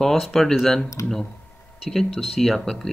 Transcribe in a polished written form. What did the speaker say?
Cost per dozen no. ठीक है, तो सी आपका क्लियर।